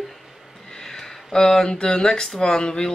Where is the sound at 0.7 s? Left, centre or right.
Centre.